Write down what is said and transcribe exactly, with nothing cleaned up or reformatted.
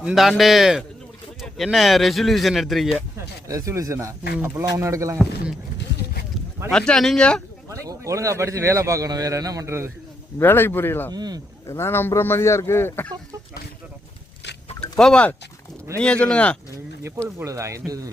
இந்த ஆண்டு என்ன ரெசல்யூஷன் எடுத்திருக்கீங்க? ரெசல்யூஷனா? அப்படிலாம் ஒன்றும் எடுக்கலங்க. மச்சான் நீங்க? ஒழுங்கா படிச்சு வேலை பார்க்கணும், வேற என்ன பண்றது? வேலைக்கு போறீங்களா? எல்லாம் நம்புற மாதிரியா இருக்கு. கோபால், நீங்க சொல்லுங்க. எப்போதும் போலதான், எந்த இதுவும்.